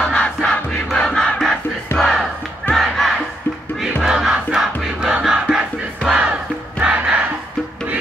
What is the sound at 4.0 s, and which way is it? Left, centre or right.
Crowd, centre.